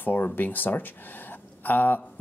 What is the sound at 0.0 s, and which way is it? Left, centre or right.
Speech, left.